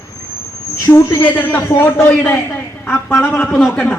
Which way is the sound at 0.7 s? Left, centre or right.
Left.